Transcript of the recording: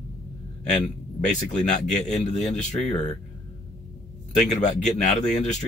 And basically not get into the industry, or thinking about getting out of the industry.